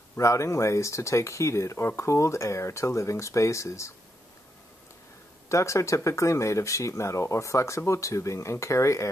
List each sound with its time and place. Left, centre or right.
0.1 s speech: left
5.5 s speech: left